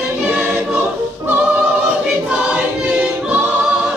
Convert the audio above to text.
Jego, powitajmy.